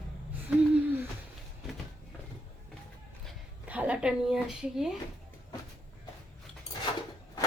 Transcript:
থালাটা নিয়ে আসি গিয়ে।